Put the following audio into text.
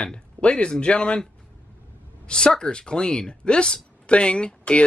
And ladies and gentlemen, sucker's clean. This thing